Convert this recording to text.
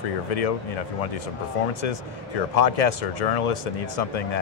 For your video, you know, if you want to do some performances, if you're a podcaster or journalist that needs something that